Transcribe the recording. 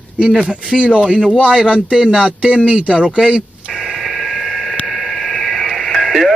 In filo, in wire antenna 10 meter, ok? Yeah.